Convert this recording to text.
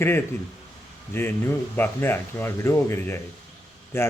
प्रक्रियेतील जे बातम्या किंवा व्हिडिओ वगैरे जे आहेत त्या.